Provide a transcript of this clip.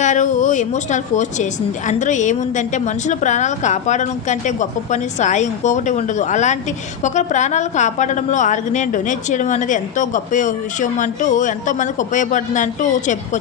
గారు emotional post చేసింది. అందరూ ఏముందంటే మనుషుల ప్రాణాలు కాపాడడం కంటే గొప్ప పని సాయం ఇంకొకటి ఉండదు. అలాంటి ఒకరి ప్రాణాలు కాపాడడంలో ఆర్గన్ డొనేట్ చేయడం అనేది ఎంతో గొప్ప విషయం అంటూ ఎంతో మందికి ఉపయోగపడుతుంది అంటూ చెప్పుకొచ్చింది.